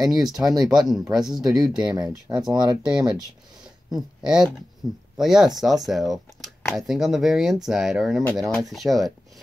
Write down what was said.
And use timely button presses to do damage. That's a lot of damage. But yes, also, I think on the very inside, or remember, they don't actually show it.